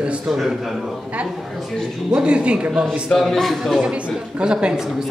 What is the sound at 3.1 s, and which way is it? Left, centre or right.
Speech, centre.